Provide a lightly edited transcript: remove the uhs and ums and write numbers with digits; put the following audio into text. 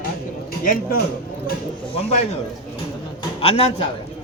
800, 900, 11,000.